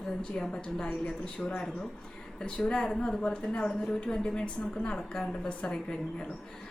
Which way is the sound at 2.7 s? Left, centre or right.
Centre.